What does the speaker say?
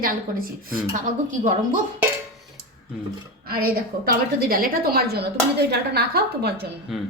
ডাল করেছি। বাবা গো কি গরম গো। আর এই দেখো টমেটো দিয়ে ডাল, এটা তোমার জন্য, তুমি যদি ওই ডালটা না খাও তোমার জন্য।